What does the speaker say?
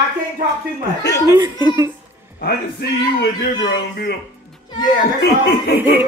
I can't talk too much. I can see you with your drone bill. Yeah, that's all.